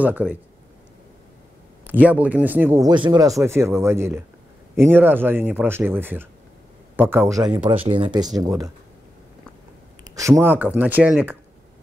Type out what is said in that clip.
Закрыть. «Яблоки на снегу» 8 раз в эфир выводили. И ни разу они не прошли в эфир, пока уже они прошли на «Песни года». Шмаков, начальник.